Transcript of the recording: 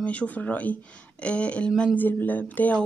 ما يشوف الرأي المنزل بتاعه.